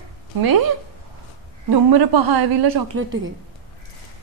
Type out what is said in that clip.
මේ නම්බර 5 ඇවිල්ලා චොක්ලට් එකේ.